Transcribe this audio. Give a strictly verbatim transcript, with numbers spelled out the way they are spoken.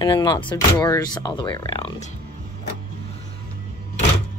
And then lots of drawers all the way around.